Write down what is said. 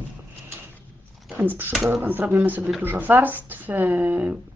Więc zrobimy sobie dużo warstw.